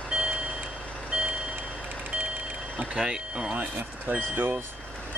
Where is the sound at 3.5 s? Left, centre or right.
Right.